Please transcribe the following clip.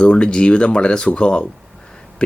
അതുകൊണ്ട് ജീവിതം വളരെ സുഖമാവും.